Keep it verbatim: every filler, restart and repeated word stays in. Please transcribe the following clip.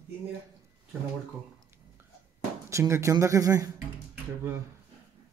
Y mira. ¿Qué onda, huerco? Chinga, ¿qué onda, jefe? ¿Qué pedo?